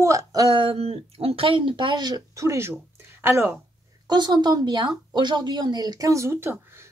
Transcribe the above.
On crée une page tous les jours. Alors, qu'on s'entende bien, aujourd'hui on est le 15 août.